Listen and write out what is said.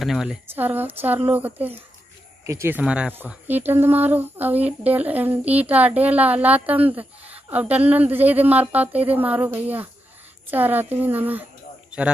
मारने वाले? चार लोग थे। किस चीज़ से मारा है आपको? ईटंद मारो और ईटा डेला लातंद और डंडंद जैदे मार पाते दे मारो भैया। चार आदमी नमा। चार।